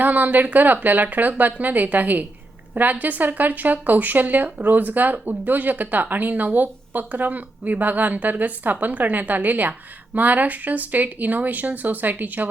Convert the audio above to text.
नांदेडकर आपल्याला ठळक बातम्या देत आहे. राज्य सरकारच्या कौशल्य, रोजगार, उद्योजकता आणि नवोपक्रम विभागाअंतर्गत स्थापन करण्यात आलेल्या महाराष्ट्र स्टेट इनोव्हेशन सोसायटीच्या.